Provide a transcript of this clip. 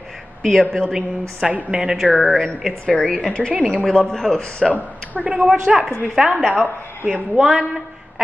be a building site manager, and it's very entertaining and we love the host. So we're gonna go watch that because we found out we have one